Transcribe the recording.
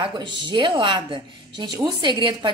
Água gelada. Gente, o segredo para